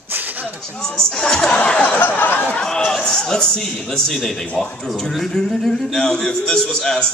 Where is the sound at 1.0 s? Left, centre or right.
Centre.